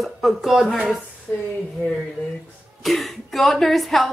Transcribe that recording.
Oh, God knows. See hairy legs. God knows how